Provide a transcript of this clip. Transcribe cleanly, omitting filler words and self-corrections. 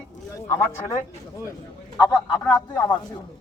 আমার ছেলে, আপনার আত্মীয়, আমার আত্মীয়।